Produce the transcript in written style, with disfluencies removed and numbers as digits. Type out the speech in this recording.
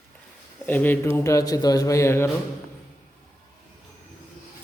এই বেডরুমটা আছে 10 বাই 11।